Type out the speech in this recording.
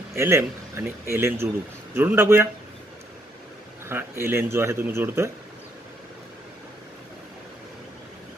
LM आणि LN जोडू. जोडून टाकूया. हा LN जो आहे तो मी जोडतोय.